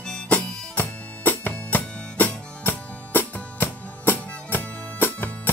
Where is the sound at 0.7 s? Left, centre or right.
Left.